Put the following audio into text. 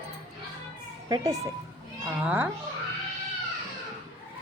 పెట్టేసే. ఆ.